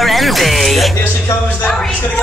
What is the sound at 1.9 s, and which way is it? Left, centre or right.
Speech, left.